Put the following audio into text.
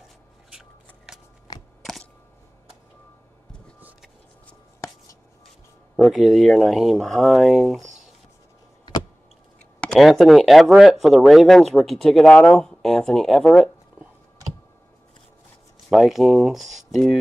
Rookie of the Year, Nyheim Hines. Anthony Averett for the Ravens, rookie ticket auto. Anthony Everett. Vikings,